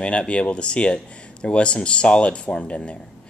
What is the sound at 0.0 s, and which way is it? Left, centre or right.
Speech, left.